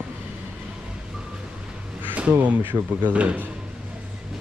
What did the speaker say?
Что вам еще показать?